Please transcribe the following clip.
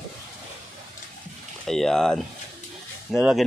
Ayan. Nilagay.